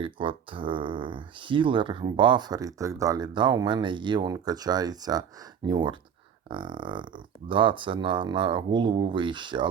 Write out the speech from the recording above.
Хілер, бафер і так далі. Да, у мене є, он качається Ньорд. Да, це на голову вище.